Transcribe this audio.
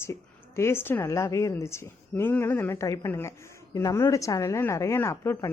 Taste நல்லாவே இருந்துச்சு. நீங்களும் இந்த மாதிரி ட்ரை பண்ணுங்கள். நம்மளோட சேனலில் நிறைய நான் அப்லோட் பண்ணி.